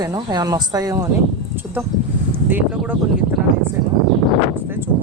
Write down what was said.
ఏమన్నా వస్తాయేమో అని చూద్దాం. దీంట్లో కూడా కొన్ని విత్తనాలు వేసాను, వస్తే చూద్దాం.